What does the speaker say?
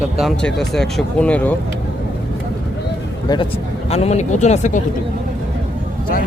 দাম চাইতেছে 115। এটা আনুমানিক ওজন আছে কতটুকু?